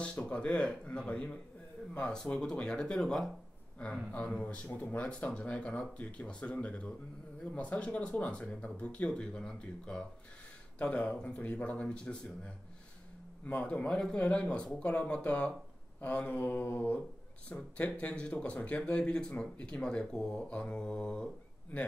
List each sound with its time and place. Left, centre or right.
0.0 s speech: centre
16.0 s mantra: centre
17.5 s speech: centre
21.7 s mantra: centre